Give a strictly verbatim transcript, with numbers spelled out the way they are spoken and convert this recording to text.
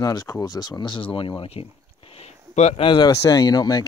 Not as cool as this one. This is the one you want to keep. But as I was saying, you don't make